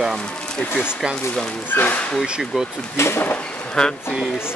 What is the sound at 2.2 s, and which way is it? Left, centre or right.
Speech, centre.